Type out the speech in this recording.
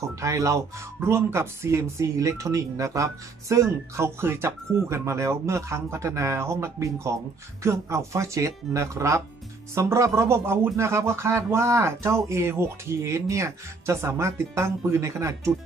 ของไทยเราร่วมกับ CMC Electronics นะครับ ซึ่งเขาเคยจับคู่กันมาแล้วเมื่อครั้งพัฒนาห้องนักบินของเครื่อง Alpha Jet นะครับสำหรับระบบอาวุธนะครับก็คาดว่าเจ้า A6TS เนี่ยจะสามารถติดตั้งปืนในขนาดจุด